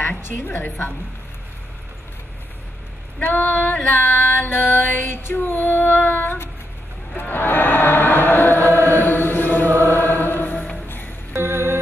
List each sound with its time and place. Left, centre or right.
0.2 s a woman's voice: left
3.2 s female singing: left
7.2 s chant: left
11.3 s music: right